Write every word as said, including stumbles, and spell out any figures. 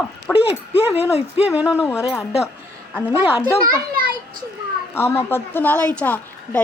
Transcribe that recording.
அப்படியே இப்பயே வேணும் இப்பயே வேணும்னு ஒரே அடம். அந்த மாதிரி அடம். ஆமாம், பத்து நாள் ஆயிடுச்சா.